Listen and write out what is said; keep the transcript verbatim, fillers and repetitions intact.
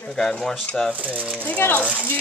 We got more stuffing. They got a